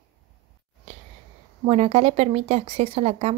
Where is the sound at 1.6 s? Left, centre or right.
Right.